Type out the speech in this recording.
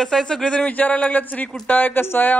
कसं आहे, सगळेजण विचारायला लागल्यात श्री कुठं आहे, कसं आहे.